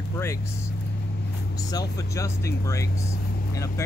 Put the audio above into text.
Brakes, self-adjusting brakes, and a